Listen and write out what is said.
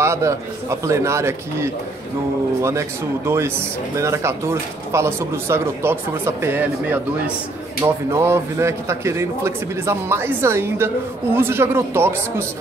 A plenária aqui no anexo 2, plenária 14, que fala sobre os agrotóxicos, sobre essa PL 6299, né, que está querendo flexibilizar mais ainda o uso de agrotóxicos.